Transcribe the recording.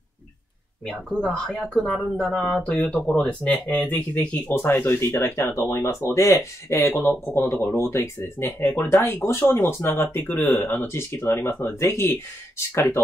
脈が速くなるんだなというところですね。ぜひぜひ押さえておいていただきたいなと思いますので、ここのところ、ロートエキスですね。これ第5章にもつながってくる、知識となりますので、ぜひ、しっかりと。